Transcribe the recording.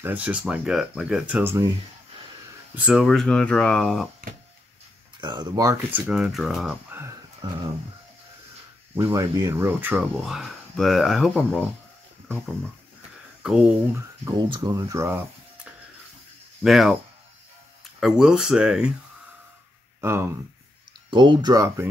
That's just my gut. My gut tells me the silver is going to drop. The markets are going to drop. We might be in real trouble. But I hope I'm wrong. I hope I'm wrong. Gold's going to drop. Now, I will say, gold dropping.